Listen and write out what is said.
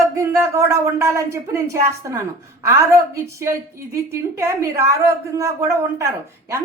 ఆరోగ్యంగా కూడా ఉండాలని చెప్పి నేను చేస్తున్నాను. ఇది తింటే మీరు ఆరోగ్యంగా కూడా ఉంటారు.